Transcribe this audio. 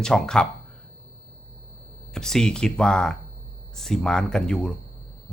ช่องครับ FC คิดว่าสิหมานกันอยู่